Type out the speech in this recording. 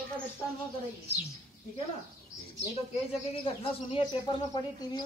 का निपटान वहाँ करेंगे, ठीक है ना? नहीं तो कई जगह की घटना सुनी है, पेपर में पढ़ी, टीवी।